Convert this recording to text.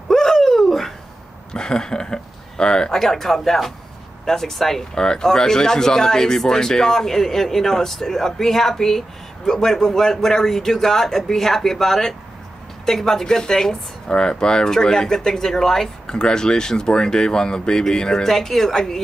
Woo! All right. I got to calm down. That's exciting. All right. Congratulations on the baby, Boring Dave. Stay strong and you know, be happy. Whatever you do got, be happy about it. Think about the good things. All right. Bye, everybody. Sure you have good things in your life. Congratulations, Boring Dave, on the baby and everything. Thank you.